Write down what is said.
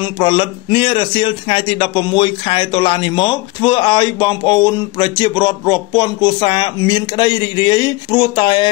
ព្រលិតនារសៀលថ្ងៃទី16ខែតុលានេះមក ធ្វើឲ្យបងប្អូនប្រជាពលរដ្ឋរាប់ពាន់គ្រួសារមានក្តីរីករាយ ព្រោះតែ